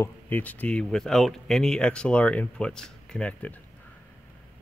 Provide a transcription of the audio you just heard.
HD without any XLR inputs connected.